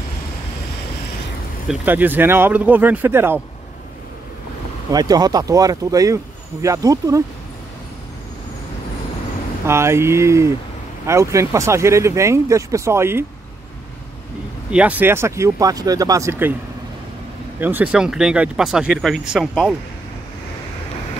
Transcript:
Pelo que tá dizendo, é uma obra do governo federal. Vai ter uma rotatória, tudo aí, um viaduto, né? Aí o trem de passageiro ele vem, deixa o pessoal aí e acessa aqui o pátio da Basílica aí. Eu não sei se é um trem de passageiro que vai vir de São Paulo.